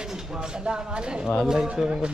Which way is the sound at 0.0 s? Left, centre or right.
Centre.